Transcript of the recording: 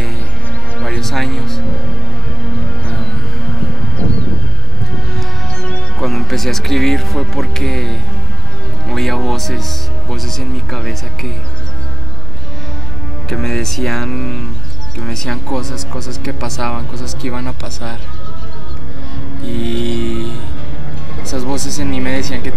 Varios años. Cuando empecé a escribir fue porque oía voces en mi cabeza que me decían cosas, cosas que pasaban, cosas que iban a pasar. Y esas voces en mí me decían que